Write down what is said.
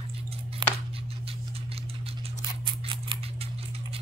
(no speech)